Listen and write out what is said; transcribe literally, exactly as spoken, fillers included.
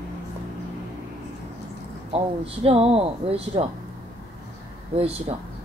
어우, 싫어. 왜 싫어? 왜 싫어?